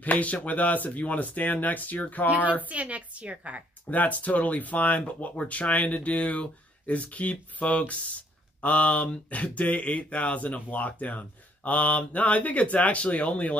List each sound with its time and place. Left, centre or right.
0.0 s speech: left
2.6 s a woman's voice: right
3.9 s speech: left